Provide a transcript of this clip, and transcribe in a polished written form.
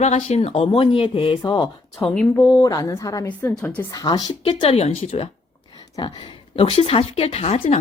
돌아가신 어머니에 대해서 정인보라는 사람이 쓴 전체 40개짜리 연시조야. 자, 역시 40개를 다 하진